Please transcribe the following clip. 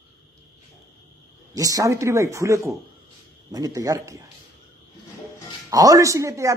ये सावित्रीबाई फुले को मैंने तैयार किया है और इसीलिए तैयार।